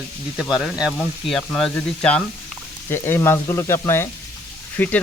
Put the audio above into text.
দিতে পারেন। এবং কি আপনারা যদি চান যে এই মাছগুলোকে আপনি ফিটের